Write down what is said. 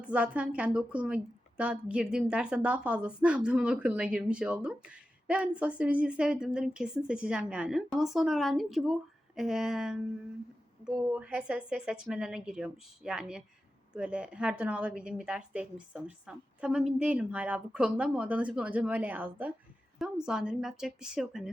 Zaten kendi okuluma da girdiğim dersten daha fazlasını ablamın okuluna girmiş oldum. Ve hani sosyolojiyi sevdim dedim, kesin seçeceğim yani. Ama sonra öğrendim ki bu HSS seçmelerine giriyormuş. Yani böyle her dönem alabildiğim bir ders değilmiş sanırsam. Tam emin değilim hala bu konuda ama danışman hocam öyle yazdı. Tamam o zaman dedim, yapacak bir şey yok hani.